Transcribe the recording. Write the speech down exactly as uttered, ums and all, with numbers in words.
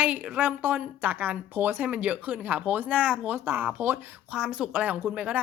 เริ่มต้นจากการโพสต์ให้มันเยอะขึ้นค่ะ โพสต์หน้า โพสต์ตา โพสต์ความสุขอะไรของคุณไปก็ได้